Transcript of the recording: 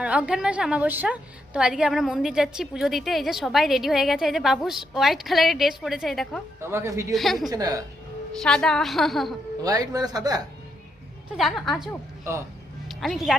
আর অঘ্রান মাসে অমাবস্যা, তো আজকে আমরা মন্দির যাচ্ছি পুজো দিতে। এই যে সবাই রেডি হয়ে গেছে, এই যে বাবু হোয়াইট কালারের ড্রেস পরেছে, এই দেখো। আমাকে ভিডিও দিচ্ছে না। সাদা। হোয়াইট মানে সাদা। তো জানো আজও ও। আমি কি জানি।